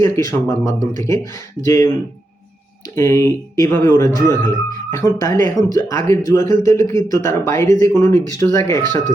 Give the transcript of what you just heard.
আর কি সংবাদ মাধ্যম থেকে যে এভাবে ওরা জুয়া খেলে। এখন তাহলে এখন আগের জুয়া খেলতে হলে কি তো তারা বাইরে যে কোনো নির্দিষ্ট জায়গায় একসাথে।